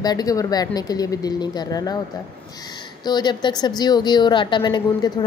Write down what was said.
Bed के ऊपर बैठने के लिए भी दिल नहीं कर रहा ना होता। तो जब तक सब्ज़ी हो गई और आटा मैंने गूंद के थोड़ा।